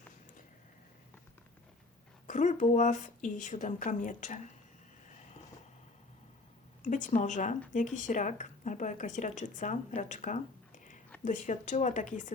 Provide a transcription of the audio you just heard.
Król buław i siódemka mieczy. Być może jakiś rak albo jakaś raczyca, raczka doświadczyła takiej